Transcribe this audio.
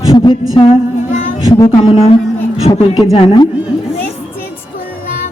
শুভেচ্ছা, শুভকামনা সকলকে জানাই।